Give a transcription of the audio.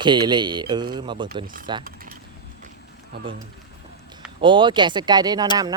เคเหล่ เออ มาเบิ่งตัวนี้ซะ มาเบิ่ง โอ้ย แกงใส่ไก่เด้เนาะน้ำเนาะ